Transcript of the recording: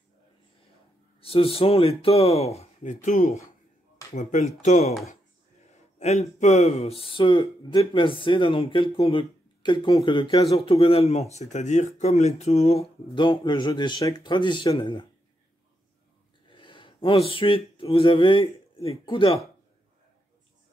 Ce sont les tores, les tours, qu'on appelle tores. Elles peuvent se déplacer d'un nombre quelconque de cases orthogonalement, c'est-à-dire comme les tours dans le jeu d'échecs traditionnel. Ensuite, vous avez les kudas.